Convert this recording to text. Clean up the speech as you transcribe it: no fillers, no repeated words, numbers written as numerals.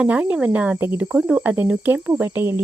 ನಾಣ್ಯವನ್ನ ತೆಗೆದುಕೊಂಡು ಅದನ್ನು ಕೆಂಪು ಬಟ್ಟೆಯಲ್ಲಿ.